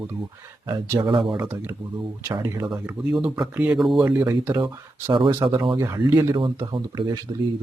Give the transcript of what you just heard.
ಜಗಳವಾಡೋದಾಗಿರ್ಬೋದು, ಚಾಡಿ ಹೇಳೋದಾಗಿರ್ಬೋದು, ಈ ಒಂದು ಪ್ರಕ್ರಿಯೆಗಳು ಅಲ್ಲಿ ರೈತರ ಸರ್ವೇ ಸಾಧಾರಣವಾಗಿ ಹಳ್ಳಿಯಲ್ಲಿರುವಂತಹ ಒಂದು ಪ್ರದೇಶದಲ್ಲಿ.